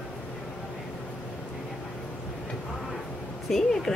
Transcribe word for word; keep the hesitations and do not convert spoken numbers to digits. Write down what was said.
Sí,